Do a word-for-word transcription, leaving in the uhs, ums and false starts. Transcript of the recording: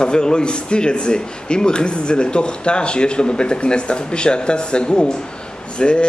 החבר לא הסתיר את זה, אם הוא הכניס את זה לתוך תא שיש לו בבית הכנסת, אף על פי שהתא סגור, זה.